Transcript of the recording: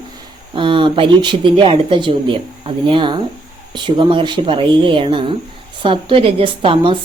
പരീക്ഷിത്തിന്റെ അടുത്ത ചോദ്യം. അതിന് ശുകമഹർഷി പറയുകയാണ്, സത്വരജസ്തമസ്.